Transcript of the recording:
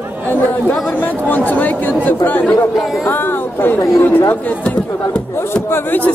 And the government wants to make it private. Ah, okay, good. Okay, thank you. В общем, поймете.